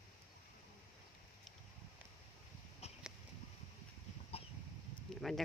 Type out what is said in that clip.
บรรยา